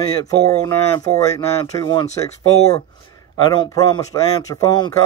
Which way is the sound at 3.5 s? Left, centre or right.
Centre.